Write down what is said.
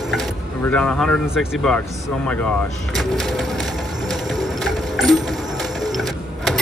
We're down 160 bucks. Oh my gosh.